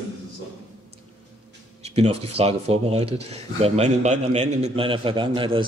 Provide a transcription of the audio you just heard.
Ich bin auf die Frage vorbereitet. Ich war am Ende mit meiner Vergangenheit, dass